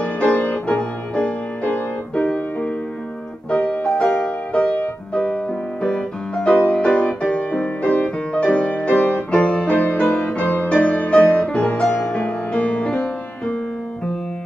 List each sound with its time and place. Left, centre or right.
0.0 s music: left